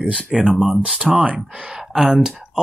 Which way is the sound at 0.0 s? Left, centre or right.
Centre.